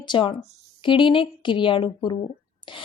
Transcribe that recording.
ચણ, કીડીને કિરિયાળું પૂરવું.